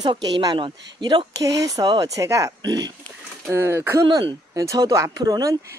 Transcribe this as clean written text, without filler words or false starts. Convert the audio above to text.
6개 2만원. 이렇게 해서 제가 금은 저도 앞으로는